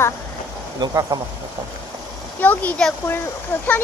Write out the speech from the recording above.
눈 깜깜하. 깜깜. 여기 이제 그 편의.